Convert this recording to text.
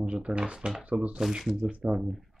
Może teraz tak, co dostaliśmy w zestawie?